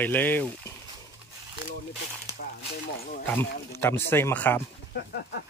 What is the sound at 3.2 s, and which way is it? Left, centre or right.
Speech, centre.